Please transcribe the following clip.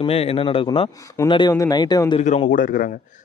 என்ன நடக்கும்னா, முன்னாடியே வந்து நைட்டே வந்து இருக்கிறவங்க கூட இருக்கிறாங்க.